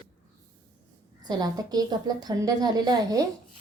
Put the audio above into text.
चला, आता केक आपला थंड झालेला आहे.